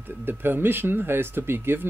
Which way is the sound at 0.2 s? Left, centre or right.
Right.